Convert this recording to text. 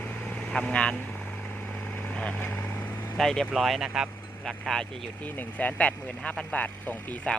ทำงาน ได้เรียบร้อยนะครับ ราคาจะอยู่ที่ 185,000 บาท ส่งฟรี